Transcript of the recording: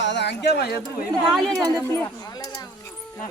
அங்கே. காலியாக அந்த.